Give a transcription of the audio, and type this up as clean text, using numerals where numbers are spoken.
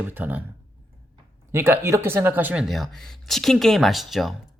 이제부터는. 그러니까 이렇게 생각하시면 돼요. 치킨 게임 아시죠?